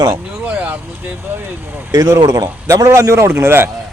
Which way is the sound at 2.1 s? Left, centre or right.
Right.